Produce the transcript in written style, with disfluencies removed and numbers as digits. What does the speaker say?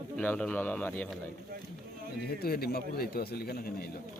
আমরা মামা মারিয়ে ফেলাই। যেহেতু হে ডিমাপুর যাইতো আছিল, এখানে কেন আইলো?